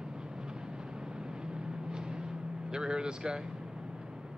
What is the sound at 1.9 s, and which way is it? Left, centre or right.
Timpani, right.